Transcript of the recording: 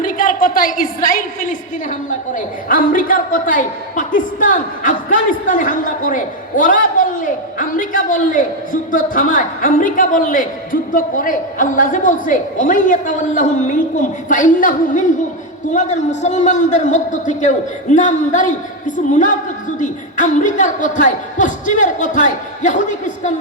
আমেরিকার কথায় ইসরায়েল ফিলিস্তিনে হামলা করে, আমেরিকার কথায় পাকিস্তান আফগানিস্তানে হামলা করে। ওরা বললে, আমেরিকা বললে যুদ্ধ থামায়, আমেরিকা বললে যুদ্ধ করে। আল্লাহ যে বলছে ওমাইয়াতাওয়াল্লাহুম মিনকুম ফাইন্নাহু মিনহুম, তোমাদের মুসলমানদের মধ্য থেকেও নামদারি কিছু মুনাফিক যদি আমেরিকার কথায়, পশ্চিমের কথায়, ইহুদি খ্রিস্টান।